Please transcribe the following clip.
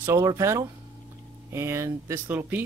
Solar panel and this little piece.